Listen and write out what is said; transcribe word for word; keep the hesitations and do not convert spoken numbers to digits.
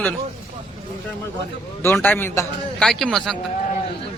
दोन टायमिंग दहा. काय किंमत सांगता?